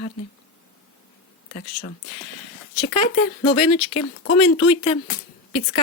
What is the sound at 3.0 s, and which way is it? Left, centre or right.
Speech, centre.